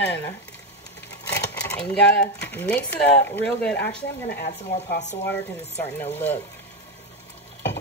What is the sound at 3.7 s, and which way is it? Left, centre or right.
Speech, left.